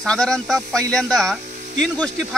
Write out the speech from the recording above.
साधारणतः पहिल्यांदा तीन गोष्टी फार.